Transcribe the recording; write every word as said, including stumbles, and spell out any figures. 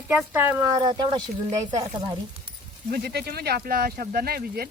त्याच टायमावर तेवढा शिजून द्यायचा आहे असा भारी. म्हणजे त्याच्यामध्ये आपला शब्द नाही भिजेल.